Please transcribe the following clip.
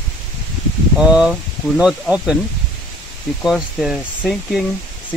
Or could not open because the sinking.